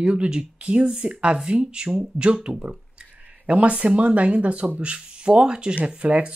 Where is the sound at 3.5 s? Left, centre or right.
Right.